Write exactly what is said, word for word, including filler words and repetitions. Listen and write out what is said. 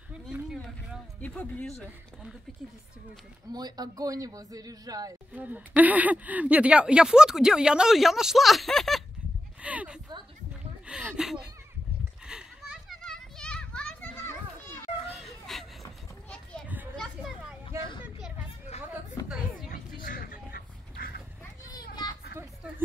Не-не-не. И поближе. Он до пятидесяти выйдет. Мой огонь его заряжает. Ладно. Нет, я, я фотку делаю, я, я нашла. Я первая. Я вторая. Я первая. Вот отсюда с ребятишками. Стой, стой.